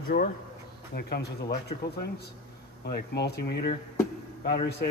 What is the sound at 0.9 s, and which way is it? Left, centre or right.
Speech, left.